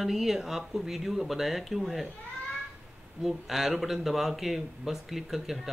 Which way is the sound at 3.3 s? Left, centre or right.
Centre.